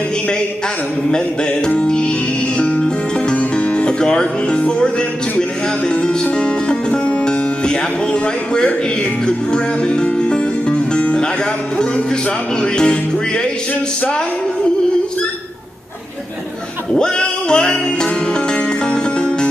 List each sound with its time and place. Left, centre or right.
1.7 s music: centre
6.3 s speech: centre
9.2 s music: centre
12.6 s music: centre
16.9 s music: centre